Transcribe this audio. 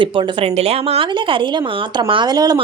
ഇപ്പോൾ ഫ്രണ്ടിലെ ആ മാവിലെ കരയിലെ മാത്രം മാവിലകൾ.